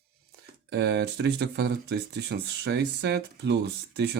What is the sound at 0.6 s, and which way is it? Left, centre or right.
Speech, right.